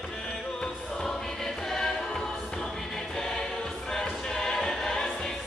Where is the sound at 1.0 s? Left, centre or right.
Centre.